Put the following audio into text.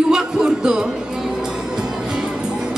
Yuva kurdu.